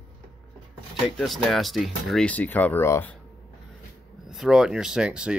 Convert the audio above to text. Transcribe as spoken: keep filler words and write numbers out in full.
Take this nasty, greasy cover off. Throw it in your sink so you